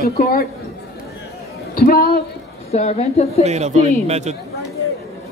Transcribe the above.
To court. 12 serving to 16. Playing a very measured.